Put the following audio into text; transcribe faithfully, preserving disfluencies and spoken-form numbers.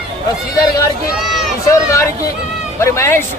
శ్రీధర్ గారికి, కిషోర్ గారికి, మరి మహేష్.